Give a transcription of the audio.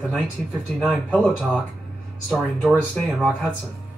The 1959 Pillow Talk, starring Doris Day and Rock Hudson.